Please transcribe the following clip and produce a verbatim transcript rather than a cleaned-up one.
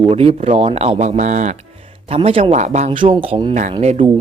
รีบร้อนเอามากๆทำให้จังหวะบางช่วงของหนังเนี่ยดู